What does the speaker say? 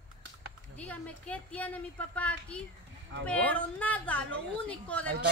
Dígame, ¿qué tiene mi papá aquí? Pero nada, lo único de